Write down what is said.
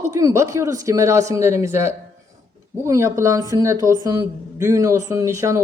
Bugün bakıyoruz ki merasimlerimize, bugün yapılan sünnet olsun, düğün olsun, nişan.